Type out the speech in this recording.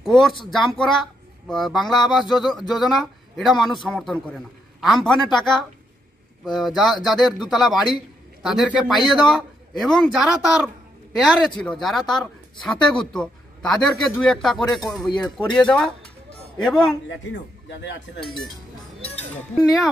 Course জাম করা, বাংলা আবাস যোজনা, এটা মানুষ সমর্থন করে না। আমফানে টাকা যাদের দুতলা বাড়ি তাদেরকে পাইয়ে দেওয়া এবং যারা তার পেয়ারে ছিল, যারা তার সাথে ঘুরত তাদেরকে দু একটা করে করিয়ে দেওয়া এবং নিয়ে।